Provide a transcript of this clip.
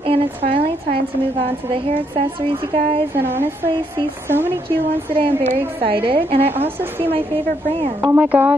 And it's finally time to move on to the hair accessories, you guys. And honestly, I see so many cute ones today. I'm very excited. And I also see my favorite brand. Oh my gosh,